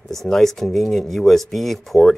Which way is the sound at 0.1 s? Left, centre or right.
Centre.